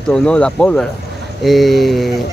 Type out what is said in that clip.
¿No? La pólvora.